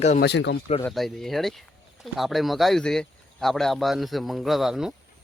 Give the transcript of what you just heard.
Machine complete બતાવી દઈએ. હેડી, આપણે મગાવ્યું છે. આપણે આવવાનું છે મંગળવારનું.